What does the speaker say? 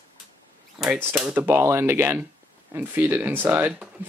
All right, start with the ball end again and feed it inside.